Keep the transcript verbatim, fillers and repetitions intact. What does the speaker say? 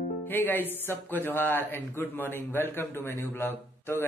Hey guys, सबको जोहार and good morning, welcome to my new blog. तो।